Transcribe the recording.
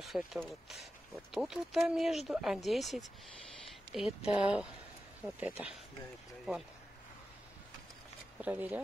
Это вот тут вот между, а 10 это вот это. Да, вон. Проверяю.